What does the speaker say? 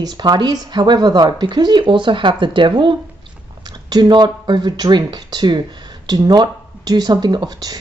Parties. However, though, because you also have the Devil, do not overdrink too. Do not do something of too